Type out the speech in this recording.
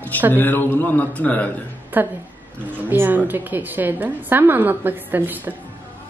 İçinde neler olduğunu anlattın herhalde. Tabii. O zaman Bir süper. önceki şeyde. Sen mi anlatmak istemiştin?